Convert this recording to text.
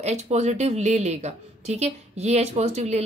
H positive ले लेगा, ठीक है, ये H positive ले।